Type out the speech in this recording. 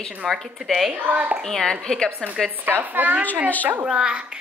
Asian market today and pick up some good stuff. What are you trying to show? Rock.